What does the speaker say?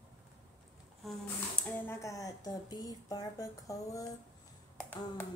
And then I got the beef barbacoa.